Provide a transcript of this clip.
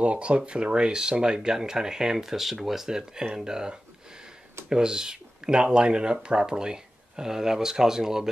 Little clip for the race, somebody had gotten kind of ham-fisted with it, and it was not lining up properly. That was causing a little bit.